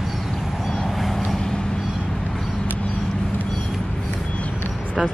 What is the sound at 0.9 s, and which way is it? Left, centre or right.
Vehicle, centre.